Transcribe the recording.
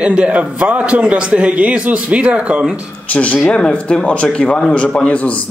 In der Erwartung, dass der Herr Jesus wiederkommt? Czy żyjemy w tym oczekiwaniu, że Pan Jezus